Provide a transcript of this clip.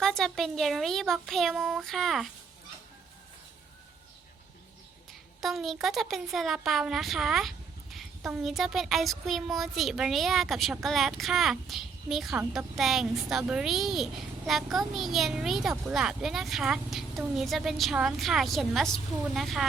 ก็จะเป็นเยลลี่บล็อกเพโมค่ะ ตรงนี้ก็จะเป็นซาลาเปานะคะ ตรงนี้จะเป็นไอศครีมโมจิวานิลากับช็อกโกแลตค่ะ มีของตกแต่งสตรอเบอรี่ แล้วก็มีเยลลี่ดอกกุหลาบด้วยนะคะ ตรงนี้จะเป็นช้อนค่ะ เขียนว่า spoon นะคะ